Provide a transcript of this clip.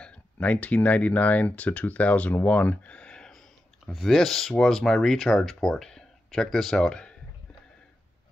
1999 to 2001. This was my recharge port. Check this out.